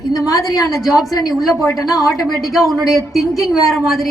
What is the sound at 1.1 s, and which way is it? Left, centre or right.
Speech, left.